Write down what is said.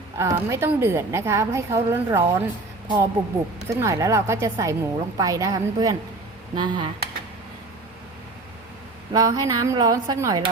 ไม่ต้องเดือดนะคะ ให้เขาร้อนๆพอบุบๆสักหน่อยแล้วเราก็จะใส่หมูลงไปนะคะเพื่อนๆนะคะ เราให้น้ำร้อนสักหน่อยเรา